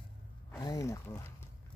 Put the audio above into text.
Ay, nako.